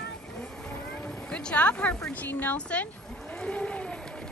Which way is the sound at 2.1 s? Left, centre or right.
Left.